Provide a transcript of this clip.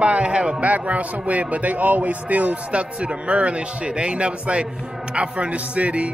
Have a background somewhere, but they always still stuck to the Maryland shit. They ain't never say, I'm from the city.